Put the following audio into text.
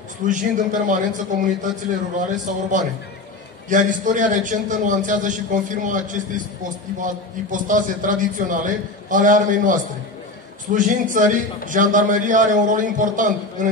Slujind în permanență comunitățile rurale sau urbane. Iar istoria recentă nuanțează și confirmă aceste ipostaze tradiționale ale armei noastre. Slujind țării, jandarmeria are un rol important în